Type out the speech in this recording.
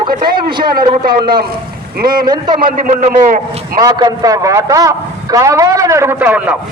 ఒకటే విషయాన్ని అడుగుతా ఉన్నాం, మేమెంత మంది ఉన్నామో మాకంత వాటా కావాలని అడుగుతా ఉన్నాం.